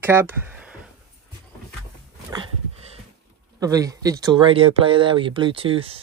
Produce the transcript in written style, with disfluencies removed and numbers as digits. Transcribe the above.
Cab. Lovely digital radio player there with your Bluetooth.